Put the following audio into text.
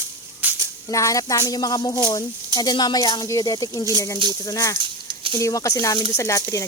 Hinahanap namin yung mga muhon. And then mamaya ang geodetic engineer nandito na. Iniwan kasi namin doon sa lot 3.